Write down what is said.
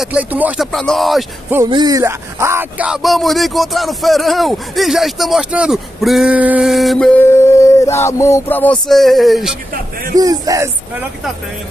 Cleito, mostra pra nós, família. Acabamos de encontrar no feirão e já estamos mostrando primeira mão pra vocês. Melhor que tá tendo.